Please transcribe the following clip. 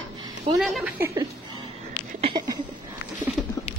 Una naman.